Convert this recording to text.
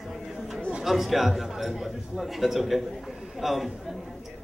I'm Scott, not Ben, but that's okay.